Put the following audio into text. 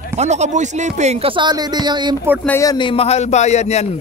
Ano ka boy sleeping? Kasali din yung import na yan eh. Mahal bayad yan.